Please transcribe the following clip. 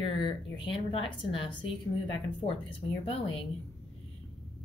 Your hand relaxed enough so you can move back and forth, because when you're bowing,